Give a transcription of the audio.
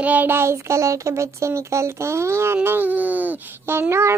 Red eyes colour के बच्चे निकलते हैं या नहीं, या नॉर्मल।